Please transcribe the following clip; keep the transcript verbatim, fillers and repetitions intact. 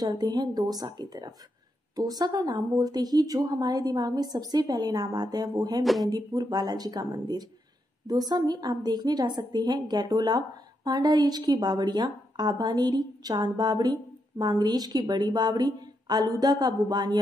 चलते हैं दौसा की तरफ। दौसा का नाम बोलते ही जो हमारे दिमाग में सबसे पहले नाम आता है वो है मेहंदीपुर बालाजी का मंदिर। दौसा में आप देखने जा सकते हैं गैटोलाव, भांडारेज की बावड़ियाँ, आभानेरी, चांद बावड़ी, मांगरेज की बड़ी बावड़ी, आलूदा का बुबानिया।